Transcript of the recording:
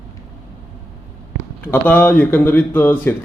आता एकंदरीत शेतकरी.